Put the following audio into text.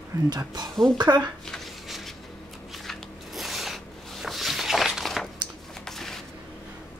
And a polka.